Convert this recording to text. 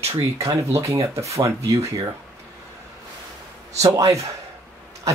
Tree, kind of looking at the front view here. So I've